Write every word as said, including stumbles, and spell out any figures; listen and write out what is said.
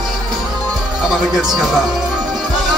Άμα δεν κέρδισε καλά.